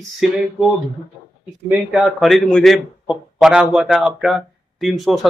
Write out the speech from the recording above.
Cement का खरीद मुझे पड़ा हुआ था आपका 300।